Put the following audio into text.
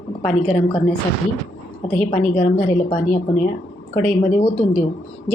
पाणी गरम करण्यासाठी. आता हे पाणी गरम झालेलं पाणी आपण या कढईमध्ये ओतून देऊ.